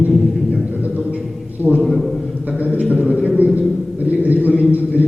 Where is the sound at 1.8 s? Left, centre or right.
Centre.